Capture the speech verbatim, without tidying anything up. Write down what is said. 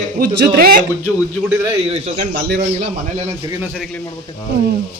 ಉಜ್ಜಿದ್ರೆ? ಉಜ್ಜು ಉಜ್ಜು ಬಿಟ್ಟಿದ್ರೆ ಈಗ ಇಷ್ಟೊತ್ಕೊಂಡು ಮಲ್ಲಿರೋಂಗಿಲ್ಲ, ಮನೇಲೆಲ್ಲ ತಿರ್ಗಿ ಸರಿ ಕ್ಲೀನ್ ಮಾಡ್ಬೇಕು.